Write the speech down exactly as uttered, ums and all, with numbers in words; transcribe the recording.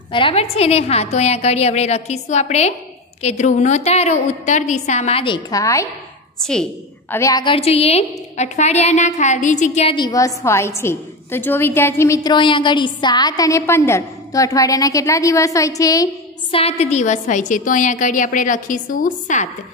બરાબર છે ને? હા, તો અહીંયા આગળ આપણે લખીશું આપણે કે ધ્રુવનો તારો ઉત્તર દિશામાં દેખાય છે. હવે આગળ જોઈએ, અઠવાડિયાના ખાલી જગ્યા દિવસ હોય છે. તો જો વિદ્યાર્થી મિત્રો, અહીંયા આગળ સાત અને પંદર, તો અઠવાડિયાના કેટલા દિવસ હોય છે? સાત દિવસ હોય છે. તો અહીંયા આગળ આપણે લખીશું સાત.